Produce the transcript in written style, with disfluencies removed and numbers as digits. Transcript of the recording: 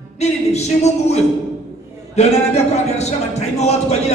Nini ni si Mungu huyo? Ndio ananiambia kwa anasema nitainua watu kwa ajili.